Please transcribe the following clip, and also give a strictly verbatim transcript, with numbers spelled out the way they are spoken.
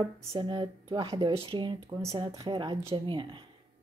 سنة واحد وعشرين تكون سنة خير على الجميع.